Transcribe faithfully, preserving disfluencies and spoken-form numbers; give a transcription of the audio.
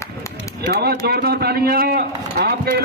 शाबाश, जोरदार तालियां आपके।